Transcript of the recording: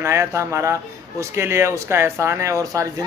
बनाया था हमारा, उसके लिए उसका एहसान है और सारी।